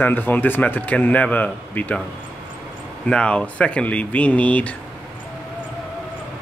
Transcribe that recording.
The phone, this method can never be done. Now, secondly, we need